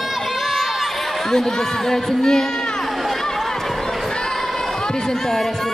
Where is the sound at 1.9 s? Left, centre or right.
Centre.